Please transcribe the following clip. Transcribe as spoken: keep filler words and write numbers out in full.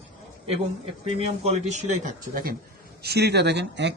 এবং প্রিমিয়াম কোয়ালিটির সেলাই থাকছে। দেখেন, সিঁড়িটা দেখেন, এক।